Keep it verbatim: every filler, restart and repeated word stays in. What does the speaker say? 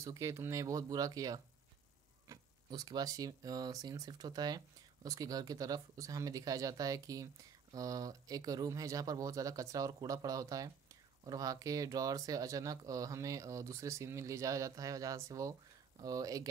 सुके, तुमने बहुत बुरा किया। उसके बाद सीन शिफ्ट होता है उसके घर की तरफ। उसे हमें दिखाया जाता है कि एक रूम है जहाँ पर बहुत ज़्यादा कचरा और कूड़ा पड़ा होता है और वहाँ के ड्रॉअर से अचानक हमें दूसरे सीन में ले जाया जाता है, जहाँ से वो एक।